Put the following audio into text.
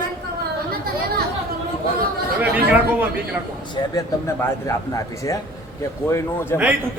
તમે બીક રાખો માં, બીક રાખો. સાહેબે તમને બાંયધરી આપને આપી છે કે કોઈનું જે નહીં.